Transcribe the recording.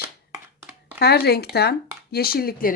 Her renkten yeşillikleri.